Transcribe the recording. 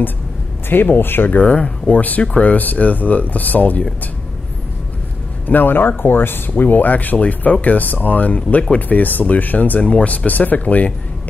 Table sugar or sucrose is the solute. Now in our course, we will actually focus on liquid phase solutions and more specifically